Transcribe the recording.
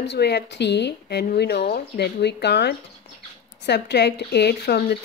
We have 3, and we know that we can't subtract 8 from the